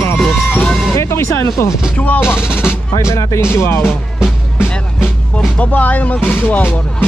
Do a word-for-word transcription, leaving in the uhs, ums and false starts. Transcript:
Mga boss. Eh, itong isa ano to? Chihuahua. Pakita natin yung Chihuahua. Eh, babae naman si Chihuahua rin.